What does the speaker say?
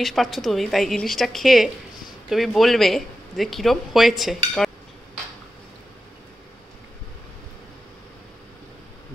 ইলিশ পাচ্ছ তুমি, তাই ইলিশটা খেয়ে তুমি বলবে যে কীরকম হয়েছে।